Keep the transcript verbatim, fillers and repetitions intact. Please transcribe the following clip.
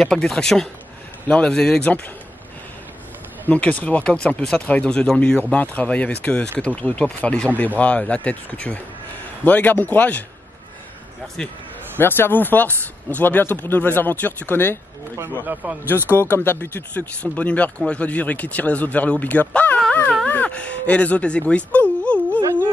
A pas que des tractions. Là, on a, vous avez l'exemple. Donc street workout, c'est un peu ça, travailler dans, dans le milieu urbain, travailler avec ce que, ce que tu as autour de toi pour faire les jambes, les bras, la tête, tout ce que tu veux. Bon les gars, bon courage. Merci. Merci à vous, force. On se voit bientôt pour de nouvelles aventures, tu connais. Josco, comme d'habitude, ceux qui sont de bonne humeur, qui ont la joie de vivre et qui tirent les autres vers le haut, big up. Et les autres, les égoïstes.